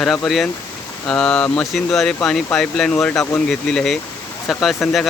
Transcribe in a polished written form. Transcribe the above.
घरापर्यंत मशीनद्वारे पाणी पाईपलाईन वर टाकून घेतलेली आहे. सकाळ संध्याकाळ.